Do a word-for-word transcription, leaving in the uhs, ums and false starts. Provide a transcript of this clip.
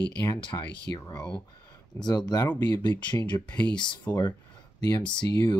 Anti-hero. So that'll be a big change of pace for the M C U.